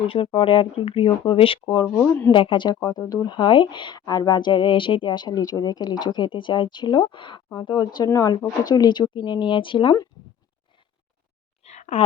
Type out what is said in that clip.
পুজোর পরে আর কি গৃহপ্রবেশ করব, দেখা যাক কত দূর হয়। আর বাজারে এসে তিয়াশা লিচু দেখে লিচু খেতে চাইছিলো, তো ওর জন্য অল্প কিছু লিচু কিনে নিয়েছিলাম। আর।